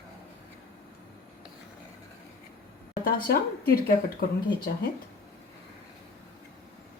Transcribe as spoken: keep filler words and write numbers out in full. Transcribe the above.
आता अशा तिरक्या कट करून घ्यायच्या आहेत.